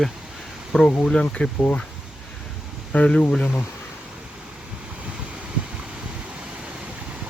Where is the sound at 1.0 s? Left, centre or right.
Left.